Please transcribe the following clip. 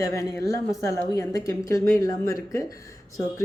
தேவையான எல்லா மசாலாவும் எந்த கெமிக்கலுமே இல்லாமல் இருக்குது. ஸோ.